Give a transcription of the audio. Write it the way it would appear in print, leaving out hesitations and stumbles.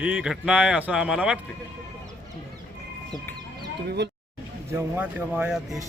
ही घटना आहे असं आम्हाला वाटते. जेव्हा तेव्हा या देश.